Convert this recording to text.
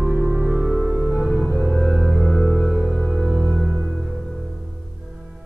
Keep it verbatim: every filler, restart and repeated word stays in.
(no speech)